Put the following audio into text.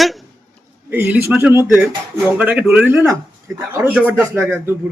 এই ইলিশ মাছের মধ্যে লঙ্কাটাকে ডলে নিলে না খেতে আরো জবরদস্ত লাগে একদম পুরো।